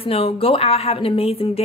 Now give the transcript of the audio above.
No, go out, have an amazing day.